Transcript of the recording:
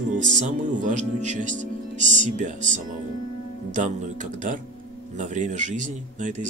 Самую важную часть себя самого, данную как дар на время жизни на этой.